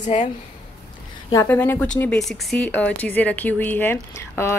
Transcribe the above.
है। यहाँ पे मैंने कुछ नहीं, बेसिक सी चीज़ें रखी हुई है।